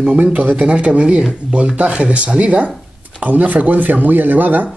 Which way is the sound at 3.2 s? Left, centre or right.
Right.